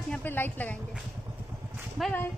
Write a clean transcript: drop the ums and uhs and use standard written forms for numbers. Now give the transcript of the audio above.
यहाँ पे लाइट लगाएंगे। Bye bye.